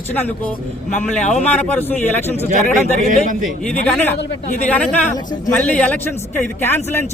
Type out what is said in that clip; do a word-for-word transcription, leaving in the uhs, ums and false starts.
ఇచ్చినందుకు మమ్మల్ని అవమానపరుస్తూ ఈ ఎలక్షన్స్ జరగడం జరిగింది. ఇది కనుక ఇది కనుక మళ్ళీ ఎలక్షన్స్ ఇది క్యాన్సిల్ అని.